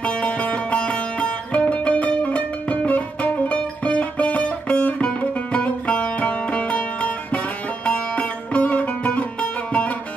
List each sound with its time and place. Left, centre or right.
0.0 s music: left